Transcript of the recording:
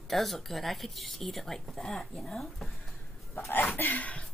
It does look good. I could just eat it like that, you know? But.